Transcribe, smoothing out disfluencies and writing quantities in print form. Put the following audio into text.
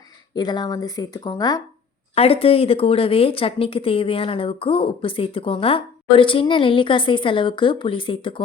இதெல்லாம் வந்து சேர்த்துக்கோங்க. அடுத்து இது கூடவே சட்னிக்கு தேவையான அளவுக்கு உப்பு சேர்த்துக்கோங்க. ஒரு சின்ன நெல்லிக்காய் சைஸ் அளவுக்கு புளி சேர்த்துக்கோங்க.